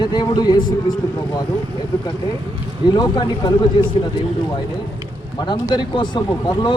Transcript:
దేవుడు యేసుక్రీస్తు ప్రభువారు. ఎందుకంటే ఈ లోకాన్ని కలుగజేసిన దేవుడు ఆయనే. మనందరి కోసము పరలోక.